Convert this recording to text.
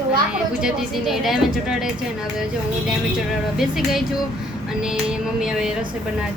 અને પૂજા દીદીને ડાયમંડ ચોંટાડે છે અને હવે જો હું ડાયમંડ ચોંટાડવા બેસી ગઈ છું અને મમ્મી હવે રસોઈ બનાવે.